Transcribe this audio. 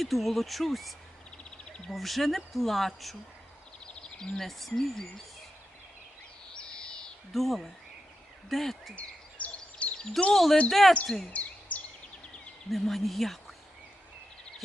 Волочусь, бо вже не плачу, не сміюсь. Доле, де ти? Доле, де ти? Нема ніякої.